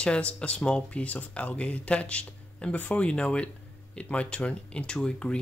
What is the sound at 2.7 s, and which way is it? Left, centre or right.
Speech, left.